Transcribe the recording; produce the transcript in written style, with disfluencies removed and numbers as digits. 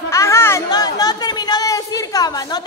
Ajá, no terminó de decir, cama, no.